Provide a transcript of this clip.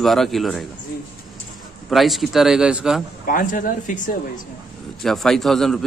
12 kilo रहेगा। जी। Price कितना रहेगा इसका? 5000 फिक्स है भाई इसमें। अच्छा, 5000 रुपीज़।